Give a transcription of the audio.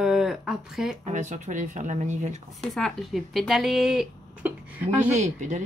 Après, On va surtout aller faire de la manivelle, quoi. C'est ça, je vais pédaler. Mouliner, pédaler.